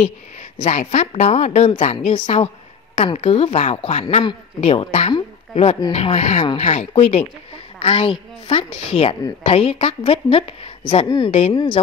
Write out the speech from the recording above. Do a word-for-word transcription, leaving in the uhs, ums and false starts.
Giải pháp đó đơn giản như sau. Căn cứ vào khoản năm, điều tám Luật Hàng hải quy định, ai phát hiện thấy các vết nứt dẫn đến dấu.